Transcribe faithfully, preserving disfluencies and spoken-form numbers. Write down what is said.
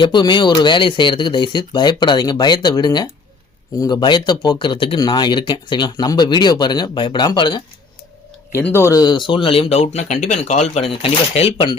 எப்பவுமே ஒரு வேலையை செய்கிறதுக்கு தயவுசெய்து பயப்படாதீங்க, பயத்தை விடுங்க. உங்கள் பயத்தை போக்குறதுக்கு நான் இருக்கேன், சரிங்களா? நம்ம வீடியோ பாருங்கள், பயப்படாமல் பாருங்கள். எந்த ஒரு சூழ்நிலையும் டவுட்னா கண்டிப்பாக எனக்கு கால் பண்ணுங்கள், கண்டிப்பாக ஹெல்ப் பண்ணுறேன்.